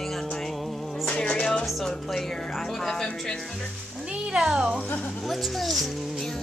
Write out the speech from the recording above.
On my stereo, so to play your iPod FM or your transmitter? Neato. Which was?